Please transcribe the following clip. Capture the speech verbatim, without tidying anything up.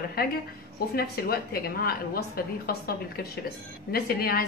حاجة. وفي نفس الوقت يا جماعة الوصفة دي خاصة بالكرش بس، الناس اللي هي عايزه.